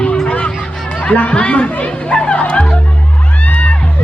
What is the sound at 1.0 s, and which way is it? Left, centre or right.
Speech, left.